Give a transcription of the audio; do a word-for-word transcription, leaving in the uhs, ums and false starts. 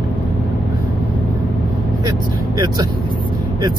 It's, it's, it's.